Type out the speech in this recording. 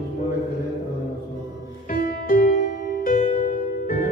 Muévete dentro de nosotros.